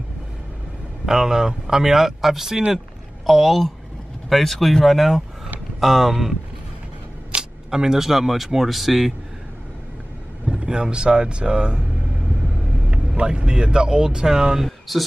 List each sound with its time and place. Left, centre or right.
1.0 s speech: centre
7.7 s speech: centre
10.6 s speech: right
12.9 s speech: right; by 15.0 s centre